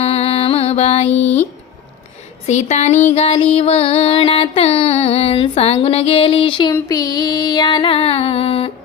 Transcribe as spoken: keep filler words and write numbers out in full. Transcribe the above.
बाई. सीता निघाली वनातन, सांगून गेली शिंपियाला.